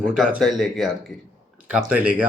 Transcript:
কাপ্তাই লেকে আর কি। কাপ্তাই লেকে।